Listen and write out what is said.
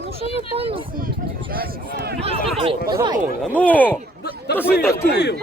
Ну що ви пану? Вот, подготовлено. Ну! Да что такое?